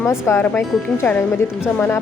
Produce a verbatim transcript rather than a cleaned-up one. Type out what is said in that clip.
नमस्कार, माय कुकिंग चॅनलमध्ये तुमचं मना.